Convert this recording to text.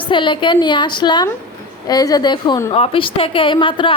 ছেলেকে নিয়ে আসলাম। এই যে দেখুন, অফিস থেকে এইমাত্র।